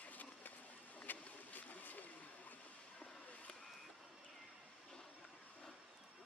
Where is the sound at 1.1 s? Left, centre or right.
Left.